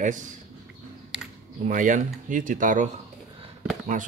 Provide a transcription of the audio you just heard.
Lumayan, ini ditaruh masuk.